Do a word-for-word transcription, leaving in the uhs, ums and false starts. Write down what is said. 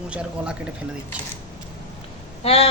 মোচার গলা কেটে ফেলে দিচ্ছে। হ্যাঁ।